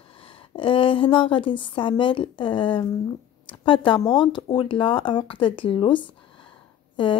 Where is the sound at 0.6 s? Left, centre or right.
Left.